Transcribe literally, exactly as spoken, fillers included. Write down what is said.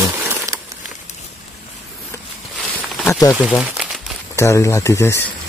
Ada ada bang. Cari lagi guys.